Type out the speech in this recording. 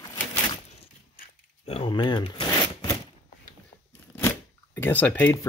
Oh man. I guess I paid for